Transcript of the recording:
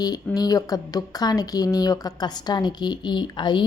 నీ యొక్క దుఃఖానికి, నీ యొక్క కష్టానికి ఈ